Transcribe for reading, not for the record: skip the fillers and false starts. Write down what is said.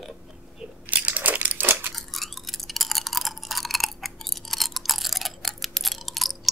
(no speech)